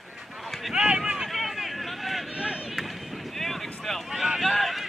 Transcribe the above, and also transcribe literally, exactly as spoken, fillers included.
Next out.